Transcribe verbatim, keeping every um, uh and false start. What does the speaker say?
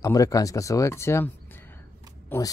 Американська селекція. Ось.